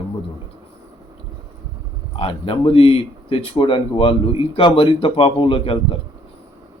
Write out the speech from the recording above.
నెమ్మది ఉండదు. ఆ నెమ్మది తెచ్చుకోవడానికి వాళ్ళు ఇంకా మరింత పాపంలోకి వెళ్తారు.